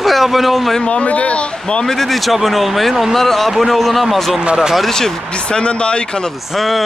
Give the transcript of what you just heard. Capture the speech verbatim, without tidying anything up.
Abone olmayın. Muhammed'e Muhammed'e de hiç abone olmayın. Onlar abone olunamaz onlara. Kardeşim biz senden daha iyi kanalız. He.